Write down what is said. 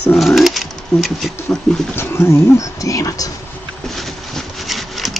So, I could be clean. Damn it.